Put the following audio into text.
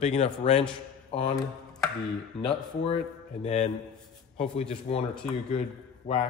Big enough wrench on the nut for it, and then hopefully just one or two good whacks.